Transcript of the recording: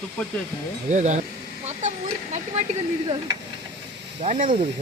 తుప్పు వచ్చేసింది. అదే దాన్ని. మొత్తం ఊరి మట్టి మట్టిగా ఉంది ఇదిగో. దాన్ని ఎందుకు?